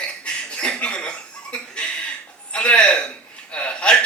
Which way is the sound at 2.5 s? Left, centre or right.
Left.